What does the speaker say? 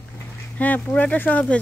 হ্যাঁ, পুরাটা সহ।